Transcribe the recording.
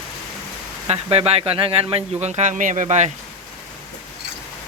อ่ะ bye bye ก่อนถ้างั้นมาอยู่ข้างๆแม่ bye bye.